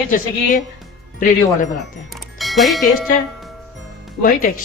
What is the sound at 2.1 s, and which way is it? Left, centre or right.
Bell, centre.